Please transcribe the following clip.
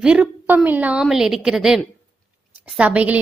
விருப்பம் இல்லாமல் இருக்கிறது. சபைகளில்.